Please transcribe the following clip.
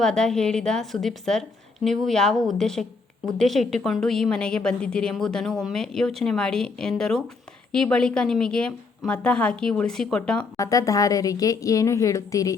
ವಾದ ಹೇಳಿದ ಸುದೀಪ್ ಸರ್, ನೀವು ಯಾವ ಉದ್ದೇಶ ಇಟ್ಟುಕೊಂಡು ಈ ಮನೆಗೆ ಬಂದಿದ್ದೀರಿ ಎಂಬುದನ್ನು ಒಮ್ಮೆ ಯೋಚನೆ ಮಾಡಿ ಎಂದರು. ಈ ಬಳಿಕ ನಿಮಗೆ ಮತ ಹಾಕಿ ಉಳಿಸಿಕೊಟ್ಟ ಮತದಾರರಿಗೆ ಏನು ಹೇಳುತ್ತೀರಿ?